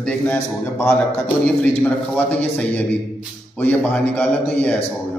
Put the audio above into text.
देखना ऐसा हो गया, बाहर रखा था और ये फ्रिज में रखा हुआ था, ये सही है अभी, और ये बाहर निकाला तो ये ऐसा हो गया।